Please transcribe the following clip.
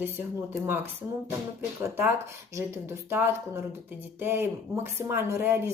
Досягнути максимум, там, наприклад, так, жити в достатку, народити дітей, максимально.